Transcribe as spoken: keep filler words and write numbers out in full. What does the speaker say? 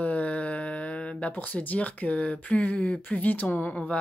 Euh, bah pour se dire que plus, plus vite on, on va